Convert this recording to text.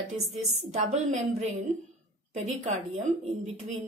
That is this double membrane pericardium in between.